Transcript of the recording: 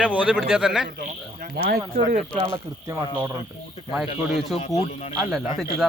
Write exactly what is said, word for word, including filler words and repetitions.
ബോധ്യപ്പെടുത്തിയാൽ തന്നെ മയക്കുവെടി വെക്കാനുള്ള കൃത്യമായിട്ടുള്ള ഓർഡർ ഉണ്ട്. മയക്കുവെടി വെച്ചു കൂ അല്ലല്ല, തെറ്റിദ്ധാരണ.